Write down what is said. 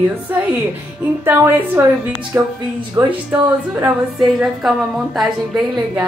Isso aí. Então esse foi o vídeo que eu fiz gostoso pra vocês. Vai ficar uma montagem bem legal.